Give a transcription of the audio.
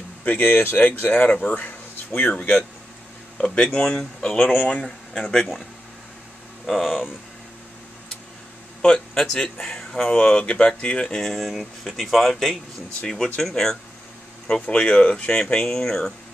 Big ass eggs out of her. It's weird. We got a big one, a little one, and a big one. But that's it. I'll get back to you in 55 days and see what's in there. Hopefully a champagne or